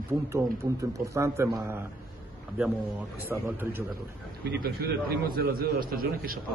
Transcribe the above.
Un punto importante, ma abbiamo acquistato altri giocatori. Quindi per chiudere il primo 0-0 della stagione che sapore?